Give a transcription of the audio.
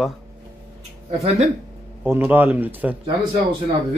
Efendim? 10 lira alayım lütfen. Canı sağ olsun abi.